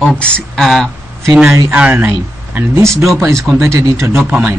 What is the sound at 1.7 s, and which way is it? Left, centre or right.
Speech, centre.